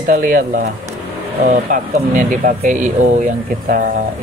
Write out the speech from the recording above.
Kita lihatlah pakem yang dipakai IO yang kita.